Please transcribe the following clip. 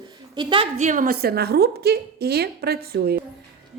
І так ділимося на групки і працюємо.